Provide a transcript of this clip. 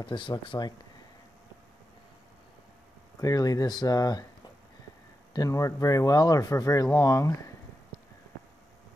What this looks like. Clearly this didn't work very well or for very long.